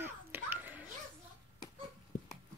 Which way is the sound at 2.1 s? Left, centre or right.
Left.